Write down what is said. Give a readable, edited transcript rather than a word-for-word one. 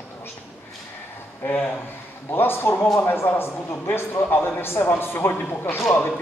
Трошки. Була сформована, я зараз буду швидко, але не все вам сьогодні покажу, але.